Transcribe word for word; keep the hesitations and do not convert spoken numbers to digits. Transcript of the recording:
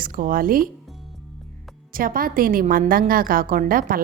చేసుకోవాలి. చపాతీని మందంగా కాకుండా పల.